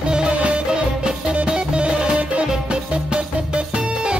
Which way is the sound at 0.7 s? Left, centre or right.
Right.